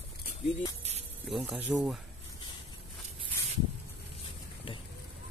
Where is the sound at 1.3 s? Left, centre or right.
Centre.